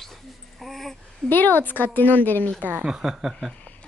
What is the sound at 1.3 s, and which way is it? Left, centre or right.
A woman's voice, left.